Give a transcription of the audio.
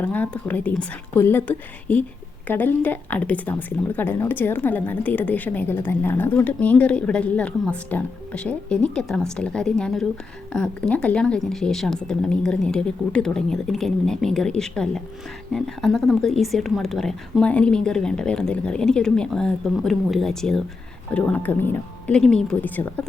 ഇറങ്ങാത്ത കുറേ ടീംസാണ് കൊല്ലത്ത് ഈ കടലിന്റെ അടുപ്പിച്ച് താമസിക്കുന്നത്. നമ്മൾ കടലിനോട് ചേർന്നല്ല, എന്നാലും തീരദേശ മേഖല തന്നെയാണ്. അതുകൊണ്ട് മീൻകറി ഇവിടെ എല്ലാവർക്കും മസ്റ്റാണ്. പക്ഷേ എനിക്കത്ര മസ്റ്റല്ല. കാര്യം ഞാൻ കല്യാണം കഴിഞ്ഞതിന് ശേഷമാണ് സത്യം പറഞ്ഞാൽ മീൻകറി നേരെയൊക്കെ കൂട്ടി തുടങ്ങിയത്. എനിക്കതിന് മുന്നേ മീൻകറി ഇഷ്ടമല്ല. ഞാൻ അന്നൊക്കെ നമുക്ക് ഈസിയായിട്ട് ഉമ്മ അടുത്ത് പറയാം, ഉമ്മ എനിക്ക് മീൻകറി വേണ്ട, വേറെ എന്തെങ്കിലും കറി, എനിക്കൊരു ഇപ്പം ഒരു മോര് കാച്ചിയതോ ഒരു ഉണക്ക മീനോ അല്ലെങ്കിൽ മീൻ പൊരിച്ചതോ. അത്.